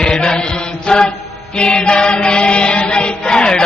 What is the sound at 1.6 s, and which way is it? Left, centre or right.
Chant, left.